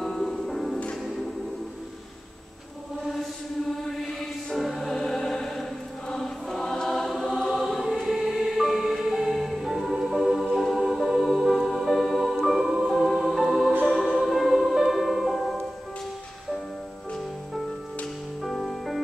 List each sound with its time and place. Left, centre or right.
0.0 s music: centre
3.8 s music: centre
7.2 s choir: centre
8.1 s music: centre
10.6 s music: centre
18.4 s music: centre